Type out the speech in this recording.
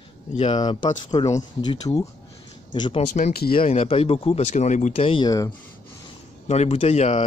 Il n'y a pas de frelons du tout. Et je pense même qu'hier, il n'y en a pas eu beaucoup parce que dans les bouteilles, il y a